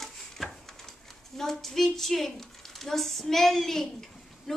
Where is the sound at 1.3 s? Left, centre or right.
Centre.